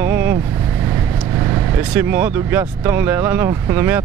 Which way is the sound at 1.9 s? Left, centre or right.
Centre.